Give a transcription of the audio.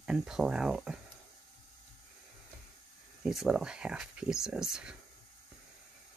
and pull out these little half pieces.